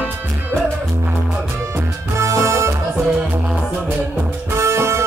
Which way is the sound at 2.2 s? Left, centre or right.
Right.